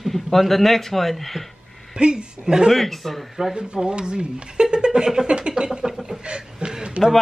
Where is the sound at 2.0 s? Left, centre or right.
Right.